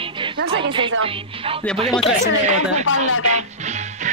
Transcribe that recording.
No sé qué es eso. Después te muestro la escena de Avatar. Panda acá.